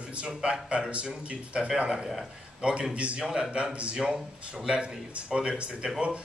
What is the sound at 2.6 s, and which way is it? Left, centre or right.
Speech, right.